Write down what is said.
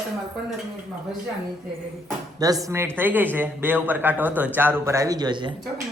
તમારે 15 મિનિટમાં ભજીયા નહીં થાય રેડી. 10 મિનિટ થઈ ગઈ છે. 2 ઉપર કાંટો હતો, 4 ઉપર આવી ગયો છે. જો.